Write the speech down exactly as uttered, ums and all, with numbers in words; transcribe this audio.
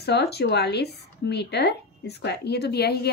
सौ चौवालीस metre square, ये तो दिया ही गया।